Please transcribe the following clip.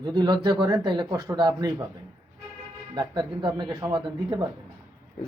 যদি লজ্জা করেন তাহলে কষ্টটা আপনিই পাবেন, ডাক্তার কিন্তু আপনাকে সমাধান দিতে পারবে না।